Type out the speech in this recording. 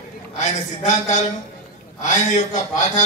ఆయన సిద్ధాంతాలను, ఆయన యొక్క పాఠాలను.